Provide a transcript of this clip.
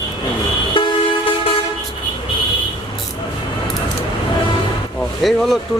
এই হলো।